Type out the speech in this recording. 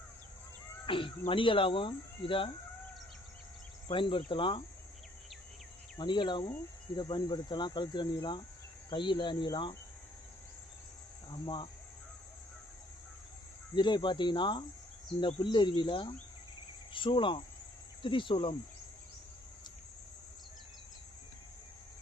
மணிகளாகவும் இதை பயன்படுத்தலாம். மணிகளாகவும் இதை பயன்படுத்தலாம். கழுத்தில் அணியலாம், கையில் அணியலாம். ஆமாம், இதிலே பார்த்தீங்கன்னா இந்த புல்லருவியில் சூளம், திரிசூலம்.